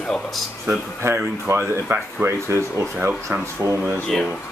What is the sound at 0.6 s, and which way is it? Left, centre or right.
Speech, right.